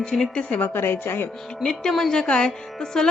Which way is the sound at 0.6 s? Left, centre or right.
Left.